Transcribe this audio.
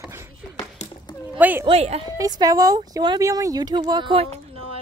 Wait, wait. Hey, Sparrow, you want to be on my YouTube real quick? No, I